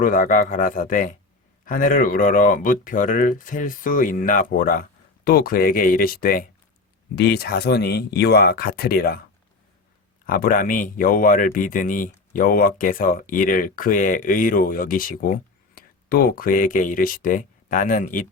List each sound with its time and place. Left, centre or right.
0.0 s speech: left
10.2 s speech: left